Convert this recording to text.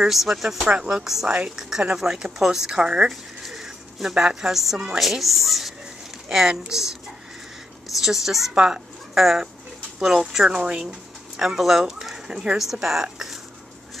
Here's what the front looks like, kind of like a postcard. The back has some lace, and it's just a spot, a little journaling envelope. And here's the back.